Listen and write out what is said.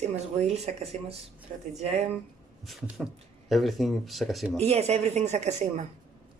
Sakasima's wheel, Sakasima's Frottiger. Everything Sakashima. Yes, everything Sakashima.